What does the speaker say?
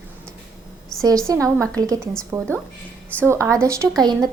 ಸೇರಿಸಿ ನಾವು ಮಕ್ಕಳಿಗೆ ತಿನ್ನಿಸ್ಬೋದು. ಸೊ ಆದಷ್ಟು ಕೈಯಿಂದ.